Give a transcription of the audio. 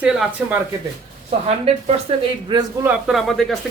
Sell আছে মার্কেটে। So 100% এই ড্রেসগুলো আপনারা আমাদের কাছ থেকে।